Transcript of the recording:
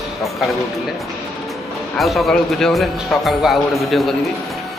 ସକାଳକୁ ଉଠିଲେ ଆଉ ସକାଳୁ ଭିଡ଼ିଓ ହେଉନି, ସକାଳକୁ ଆଉ ଗୋଟେ ଭିଡ଼ିଓ କରିବି।